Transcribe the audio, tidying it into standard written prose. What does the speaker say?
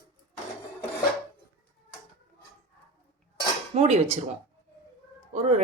மூடி வச்சுருவோம். ஒரு